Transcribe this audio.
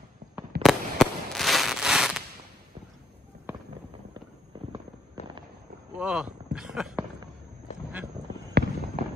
Whoa.